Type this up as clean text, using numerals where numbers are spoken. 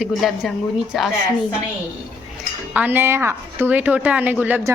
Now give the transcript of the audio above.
ગુલાબજાંબુની ચાસણી. અને હા, તુવેર ટોઠા અને ગુલાબજાંબુ.